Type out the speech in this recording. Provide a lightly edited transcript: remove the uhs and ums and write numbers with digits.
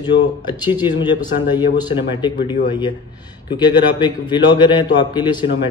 जो अच्छी चीज़ मुझे पसंद आई है वो सिनेमैटिक वीडियो आई है, क्योंकि अगर आप एक व्लॉगर हैं तो आपके लिए।